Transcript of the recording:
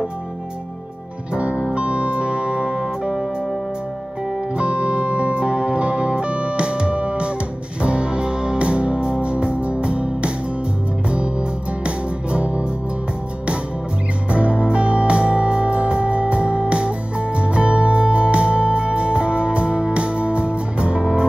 (no speech)